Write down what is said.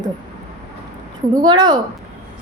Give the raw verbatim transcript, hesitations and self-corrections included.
শুরু করো।